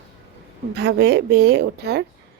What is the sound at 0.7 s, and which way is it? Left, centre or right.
A woman's voice, right.